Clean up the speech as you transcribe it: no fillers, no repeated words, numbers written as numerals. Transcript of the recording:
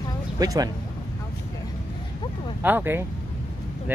Which one? That one. Ah, okay.